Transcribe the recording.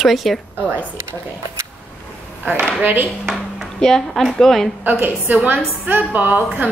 Right here. Oh, I see. Okay. All right, ready? Yeah, I'm going. Okay, so once the ball comes